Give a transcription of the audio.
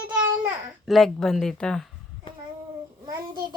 Leg ಬಂದಿತ್ತಾ? ಮಂದಿದೆ.